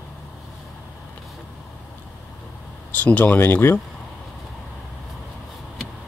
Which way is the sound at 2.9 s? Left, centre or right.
Centre.